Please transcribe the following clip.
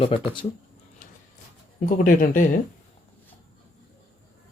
పెట్టచ్చు. ఇంకొకటి ఏంటంటే